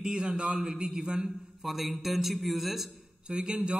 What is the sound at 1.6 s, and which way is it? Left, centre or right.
A man's voice, centre.